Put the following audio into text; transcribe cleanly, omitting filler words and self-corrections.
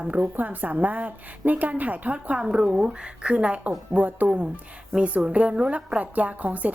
รู้ความสามารถในการถ่ายทอดความรู้ คือนายอบบัวตุม มีศูนย์เรียนรู้หลักปรัชญาของเศรษฐ